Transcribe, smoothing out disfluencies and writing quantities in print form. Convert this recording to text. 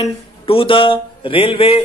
To the railway.